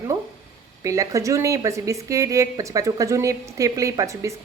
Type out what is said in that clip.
પહેલાં ખજૂરની, પછી બિસ્કીટ એક, પછી પાછું ખજૂરની થેપલી, પાછું.